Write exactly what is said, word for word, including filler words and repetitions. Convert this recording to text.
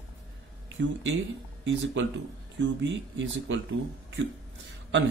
Q A is equal to Q B is equal to Q. અને.